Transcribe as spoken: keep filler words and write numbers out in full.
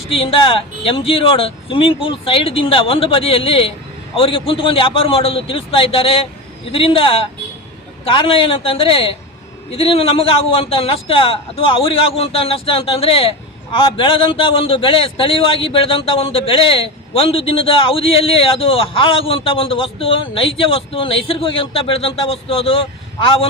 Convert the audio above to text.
ದೃಷ್ಟಿಯಿಂದ M G road swimming pool ಸೈಡ್ದಿಂದ ಒಂದು ಬದಿಯಲ್ಲಿ ಅವರಿಗೆ ಕುಂತ್ಕೊಂಡು ವ್ಯಾಪಾರ ಮಾಡಲು ತಿಳಿಸ್ತಾ ಇದ್ದಾರೆ. ಇದರಿಂದ ಕಾರಣ ಏನಂತಂದರೆ, ಇದರಿಂದ ನಮಗಾಗುವಂಥ ನಷ್ಟ ಅಥವಾ ಅವರಿಗಾಗುವಂಥ ನಷ್ಟ ಅಂತಂದರೆ, ಆ ಬೆಳೆದಂಥ ಒಂದು ಬೆಳೆ, ಸ್ಥಳೀಯವಾಗಿ ಬೆಳೆದಂಥ ಒಂದು ಬೆಳೆ ಒಂದು ದಿನದ ಅವಧಿಯಲ್ಲಿ ಅದು ಹಾಳಾಗುವಂಥ ಒಂದು ವಸ್ತು, ನೈಜ ವಸ್ತು, ನೈಸರ್ಗಿಕವಾಗಿ ಅಂತ ಬೆಳೆದಂಥ ವಸ್ತು ಅದು. ಆ ಒಂದು.